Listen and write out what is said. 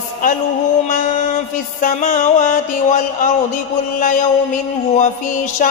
يسأله من في السماوات والأرض كل يوم هو في شأن.